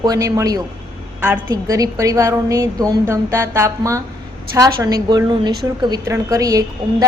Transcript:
લોકોને મળ્યો. આર્થિક ગરીબ પરિવારોને ધોમધમતા તાપમાં છાશ અને ગોળનું નિઃશુલ્ક વિતરણ કરી એક ઉમદા.